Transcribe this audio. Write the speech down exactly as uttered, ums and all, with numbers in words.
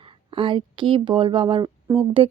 আর কি বলবো, আমার মুখ।